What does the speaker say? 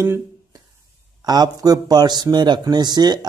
आपके पर्स में रखने से।